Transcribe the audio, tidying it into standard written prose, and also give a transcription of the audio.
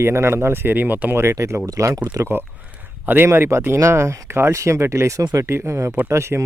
என்ன நடந்தாலும் சரி மொத்தமாக ஒரே டயத்தில் கொடுத்துடலான்னு கொடுத்துருக்கோம். அதே மாதிரி பார்த்தீங்கன்னா கால்சியம் ஃபெர்டிலைஸும் பொட்டாசியம்.